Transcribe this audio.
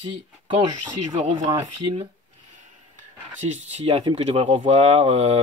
Si je veux revoir un film, s'il y a un film que je devrais revoir,